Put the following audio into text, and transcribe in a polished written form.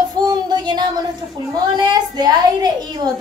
Profundo, llenamos nuestros pulmones de aire y botamos.